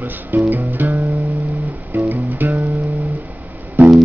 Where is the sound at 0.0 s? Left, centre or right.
Right.